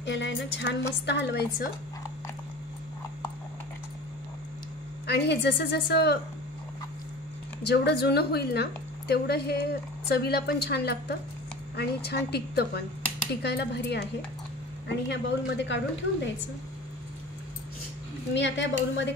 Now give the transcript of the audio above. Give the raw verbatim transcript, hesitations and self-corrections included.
याला आहे ना छान मस्त हलवायचं आणि हे जसं जसं जेवढं जुनं होईल ना तेवढं हे चवीला पण छान लागतं आणि छान टिकतं पण, टिकायला भारी आहे. आणि ह्या बाउलमध्ये काढून ठेवून द्यायचं. मी आता या बाउलमध्ये.